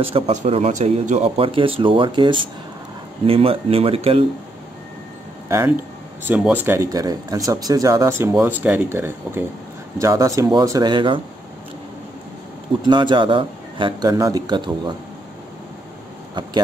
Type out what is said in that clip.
का पासवर्ड होना चाहिए जो upper case, lower case, numerical and symbols carry करे, एंड सबसे ज़्यादा सिम्बॉल्स कैरी करे। ओके, ज़्यादा सिम्बॉल्स रहेगा उतना ज़्यादा हैक करना दिक्कत होगा। अब क्या।